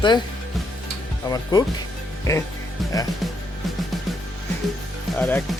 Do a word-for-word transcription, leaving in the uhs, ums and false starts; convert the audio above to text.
আমার কুক আর এক।